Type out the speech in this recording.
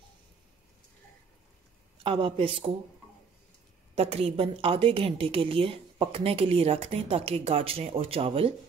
अब आप इसको तकरीबन आधे घंटे के लिए पकने के लिए रख दें ताकि गाजरें और चावल।